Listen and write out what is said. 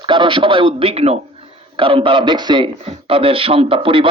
কারণ সবাই উদ্বিগ্ন, কারণ তারা দেখছে তাদের সন্তান পরিবার।